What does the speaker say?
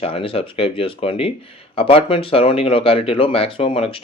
ఛానల్ని సబ్స్క్రైబ్ చేసుకోండి. Apartment surrounding లొకాలిటీలో maximum మనకు.